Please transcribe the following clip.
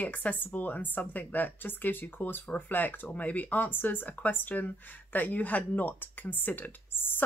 Accessible and something that just gives you cause for reflect or maybe answers a question that you had not considered. So